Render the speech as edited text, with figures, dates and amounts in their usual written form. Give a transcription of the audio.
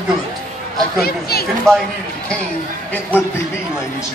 Do it. I couldn't do it. If anybody needed a cane, it would be me, ladies.